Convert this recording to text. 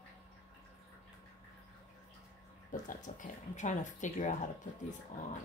But that's okay. I'm trying to figure out how to put these on.